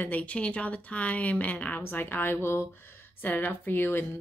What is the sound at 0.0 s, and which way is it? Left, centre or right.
Speech, centre.